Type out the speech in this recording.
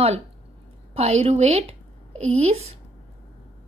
Pyruvate is